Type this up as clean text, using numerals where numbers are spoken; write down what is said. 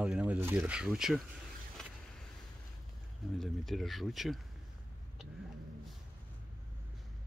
Ali nemoj da diraš ruću. Nemoj da mi diraš ruću.